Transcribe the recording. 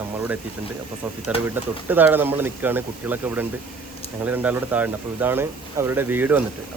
നമ്മളിവിടെ എത്തിയിട്ടുണ്ട്. അപ്പോൾ സൗഫിത്താരുടെ വീടിന്റെ തൊട്ട് താഴെ നമ്മൾ നിൽക്കുകയാണ്. കുട്ടികളൊക്കെ ഇവിടെ ഉണ്ട്, ഞങ്ങൾ രണ്ടാളോട് താഴെ ഉണ്ട്. അപ്പോൾ ഇതാണ് അവരുടെ വീട് വന്നിട്ട്.